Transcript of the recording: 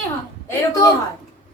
এরকমই হয়।